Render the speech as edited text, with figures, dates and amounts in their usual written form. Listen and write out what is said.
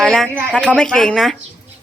นะถ้าเขาไม่เก่งนะ